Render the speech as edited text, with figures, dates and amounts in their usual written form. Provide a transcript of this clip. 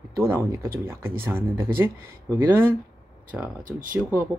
또 나오니까 좀 약간 이상했는데, 그지? 여기는 자, 좀 지우고 가볼까?